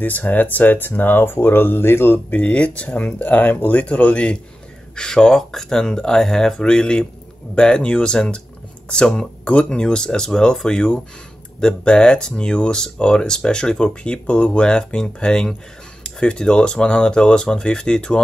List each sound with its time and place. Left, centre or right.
0.0 s speech: left
2.4 s speech: left